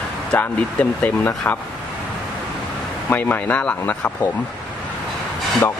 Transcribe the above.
จานดิสเต็มๆนะครับ ใหม่ๆหน้าหลังนะครับผม ดอก